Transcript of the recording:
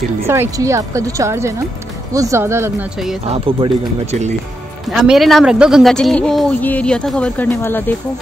Sir actually आपका जो charge है ना वो ज़्यादा लगना चाहिए था। आप हो बड़ी गंगा चिल्ली। मेरे नाम रख दो गंगा चिल्ली। ओ ये एरिया था कवर करने वाला, देखो।